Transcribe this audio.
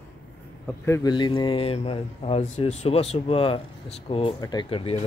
अब फिर बिल्ली ने आज सुबह सुबह इसको अटैक कर दिया था।